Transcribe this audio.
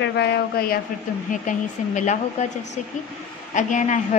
करवाया होगा या फिर तुम्हें कहीं से मिला होगा, जैसे कि। Again I.